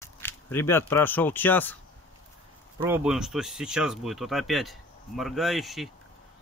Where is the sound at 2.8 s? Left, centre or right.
Centre.